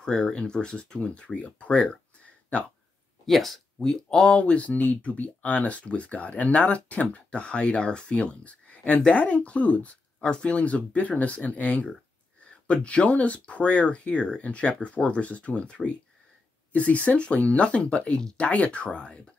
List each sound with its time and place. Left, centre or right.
0.0 s speech: centre
3.3 s speech: centre
4.4 s speech: left